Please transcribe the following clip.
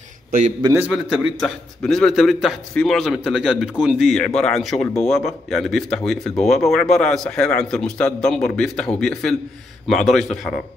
طيب بالنسبة للتبريد تحت، في معظم الثلاجات بتكون دي عبارة عن شغل بوابه، يعني بيفتح ويقفل بوابه، وعبارة أحيانا عن thermostat damper بيفتح وبيقفل مع درجه الحرارة.